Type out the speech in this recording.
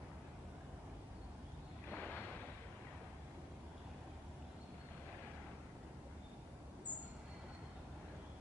(no speech)